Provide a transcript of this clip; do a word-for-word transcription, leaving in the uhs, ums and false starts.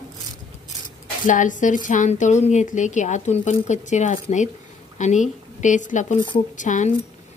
लालसर छान तळून घेतले की आतून पण कच्चे राहत नाहीत आणि टेस्टला पण खूप छान.